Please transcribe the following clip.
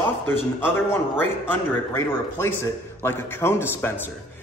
Off, there's another one right under it, ready to replace it, like a cone dispenser.